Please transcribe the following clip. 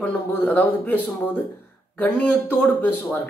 பண்ணும்போது, அதாவது பேசும்போது கண்ணியத்தோடு பேசுவார்கள்.